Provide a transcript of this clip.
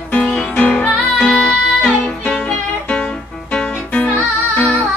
Raise your right finger and